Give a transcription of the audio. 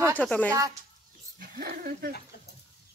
ଖାଉଛ ତମେ?